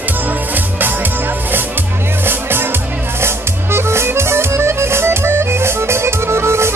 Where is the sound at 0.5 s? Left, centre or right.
Right.